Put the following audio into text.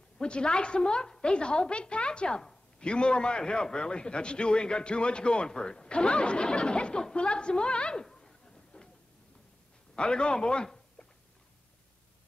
Would you like some more? There's a whole big patch of them. A few more might help, Ellie. That stew ain't got too much going for it. Come on, Skipper. Let's go pull up some more onions. How's it going, boy?